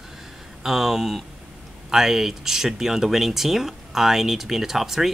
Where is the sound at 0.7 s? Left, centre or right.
Centre.